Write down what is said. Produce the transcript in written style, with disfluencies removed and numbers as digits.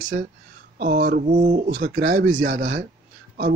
है और वो उसका किराया भी ज़्यादा है और।